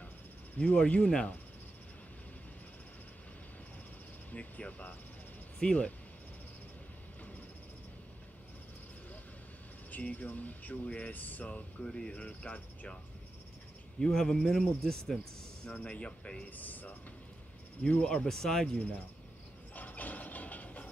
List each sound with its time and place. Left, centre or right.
0.6 s speech: left
4.3 s speech: left
5.6 s speech: centre
9.8 s speech: left
11.8 s speech: centre
13.9 s speech: centre
15.7 s speech: left
18.0 s speech: centre
19.7 s a sound: left